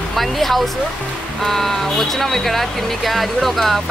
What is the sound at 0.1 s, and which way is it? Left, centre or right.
Speech, centre.